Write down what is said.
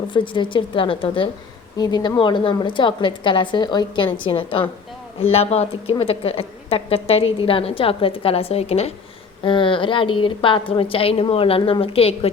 ഫ്രിഡ്ജിൽ വെച്ചെടുത്തതാണ് കേട്ടോ അത്. ഇതിന്റെ മുകളിൽ നമ്മൾ ചോക്ലേറ്റ് കലാസ് ഒഴിക്കുകയാണ് ചെയ്യുന്നത് കേട്ടോ. എല്ലാ ഭാഗത്തേക്കും ഇതൊക്കെ തക്കത്ത രീതിയിലാണ് ചോക്ലേറ്റ് കലാസ് ഒഴിക്കണത്. ഒരു അടിയിലൊരു പാത്രം വെച്ച് അതിന്റെ മുകളിലാണ് നമ്മൾ കേക്ക്.